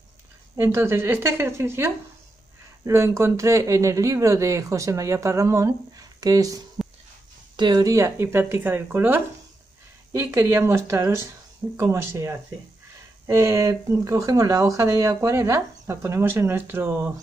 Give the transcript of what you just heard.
Entonces, este ejercicio lo encontré en el libro de José María Parramón, que es Teoría y Práctica del Color, y quería mostraros cómo se hace. Cogemos la hoja de acuarela, la ponemos en nuestro